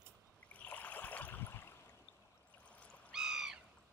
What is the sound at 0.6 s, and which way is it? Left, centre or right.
Stream, left.